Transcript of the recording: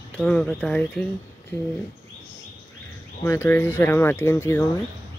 तो मैं बता रही थी कि मुझे थोड़ी सी शर्म आती है इन चीज़ों में।